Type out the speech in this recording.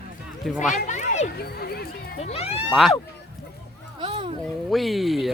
ขึ้นเข้ามา มา โอ้ย